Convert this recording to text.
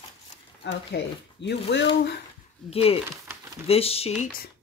Okay, you will get this sheet.